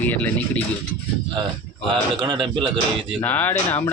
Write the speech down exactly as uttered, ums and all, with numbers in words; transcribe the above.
એટલે નીકળી ગયું. હા હા, આપણે ઘણા ટાઈમ પહેલા કરાવી હતી. ના રે ના, હમણાં.